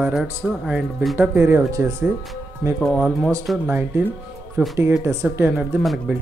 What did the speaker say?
Yards and built-up area వచ్చేసి మీకు almost 1958 SFT అనేది మనకు.